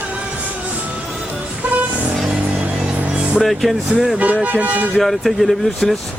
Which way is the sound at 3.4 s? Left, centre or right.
Centre.